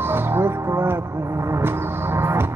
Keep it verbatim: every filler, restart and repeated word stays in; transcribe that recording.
With gladness.